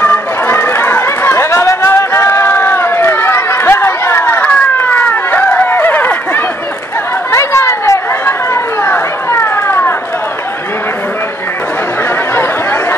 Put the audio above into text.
Venga, venga, venga. Venga, Ander, venga, venga.